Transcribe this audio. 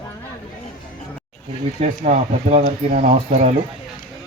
ఇక్కడికి విచ్చేసిన పెద్దలందరికీ నా నమస్కారాలు.